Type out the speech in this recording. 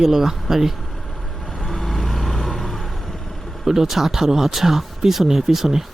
গেল গা। আরে ওটা হচ্ছে 18। আচ্ছা পিছনে পিছনে।